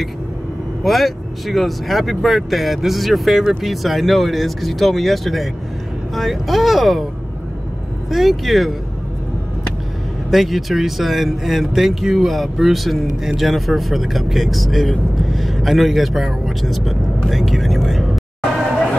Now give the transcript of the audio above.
What? She goes, happy birthday. This is your favorite pizza. I know it is because you told me yesterday. Oh, thank you. Thank you, Teresa, and thank you, Bruce and Jennifer, for the cupcakes. I know you guys probably aren't watching this, but thank you anyway.